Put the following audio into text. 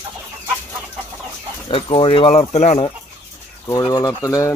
കോഴി വളർത്തലാണ്. കോഴി വളർത്തൽ.